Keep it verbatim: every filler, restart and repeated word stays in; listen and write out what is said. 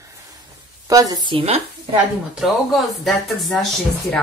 Pozdrav svima, radimo trougao, zadatak za šesti razred.